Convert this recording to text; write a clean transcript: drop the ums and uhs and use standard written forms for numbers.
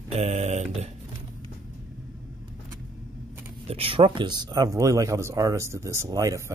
And the truck is, I really like how this artist did this light effect.